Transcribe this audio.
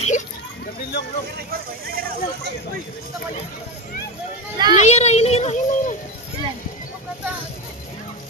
Hinay ra, hinay ra, hinay ra.